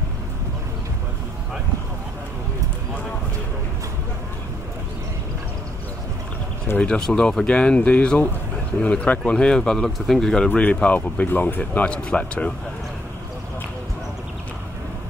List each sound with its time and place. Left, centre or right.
6.8 s speech: centre
10.6 s speech: left
11.9 s speech: centre